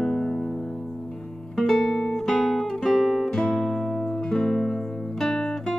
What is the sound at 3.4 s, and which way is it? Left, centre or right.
Music, centre.